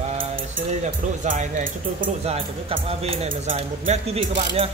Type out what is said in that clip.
Và đây là cái độ dài này, chúng tôi có độ dài của cái cặp AV này là dài 1 mét quý vị các bạn nhé.